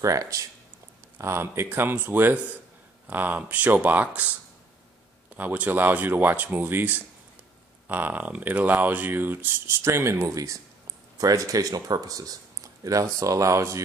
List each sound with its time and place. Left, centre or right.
0.0 s speech: right